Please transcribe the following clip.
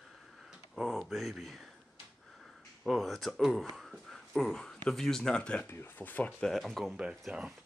Oh, baby. Oh, that's a, oh, oh, the view's not that beautiful. Fuck that. I'm going back down.